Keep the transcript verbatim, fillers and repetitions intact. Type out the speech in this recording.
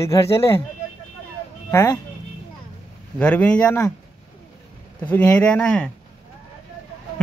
घर चले हैं? घर भी नहीं जाना तो फिर यहीं रहना है।